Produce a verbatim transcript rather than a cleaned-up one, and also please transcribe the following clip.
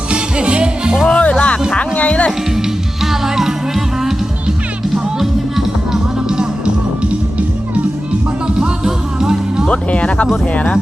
โอ้ย ลากถังไงเลย ห้าร้อยบาทด้วยนะคะ ขอบคุณทีมงานของเราน้ำกระดาษค่ะ มาต้องทอดเนาะห้าร้อยนี่เนาะ รถแห่นะครับ รถแห่นะ